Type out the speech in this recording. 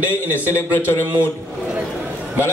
In a celebratory mood.